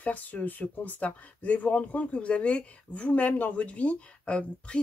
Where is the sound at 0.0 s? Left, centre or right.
Left.